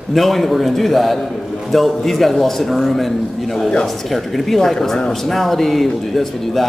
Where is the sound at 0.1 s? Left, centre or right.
Centre.